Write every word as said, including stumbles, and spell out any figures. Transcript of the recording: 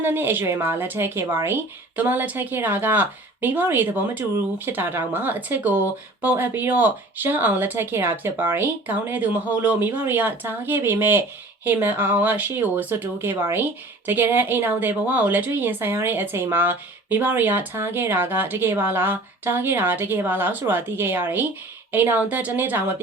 နှစ်အရွယ်မှာလက်ထပ်ခဲ့ပါတယ်။သူမလက်ထပ်ခဲ့တာကမိဘတွေသဘောမတူဘူးဖြစ်တာတောင်မှအချစ်ကိုပုံအပ်ပြီးတော့ရအောင်လက်ထပ်ခဲ့တာဖြစ်ပါတယ်။ကောင်းတဲ့သူမဟုတ်လို့မိဘတွေကတားခဲ့ပေမဲ့ဟေမန်အောင်အောင်ကရှေ့ကိုစွတ်တိုးခဲ့ပါတယ်။တကယ်တမ်းအိမ်ထောင်သည်ဘဝကိုလက်တွေ့ရင်ဆိုင်ရတဲ့အချိန်မှာမိဘတွေကထားခဲ့တာကတကယ်ပါလားတားခဲ့တာတကယ်ပါလားဆိုတာသိခဲ့ရတယ်။အိမ်ထောင်သက်တစ်နှစ်တောင်မ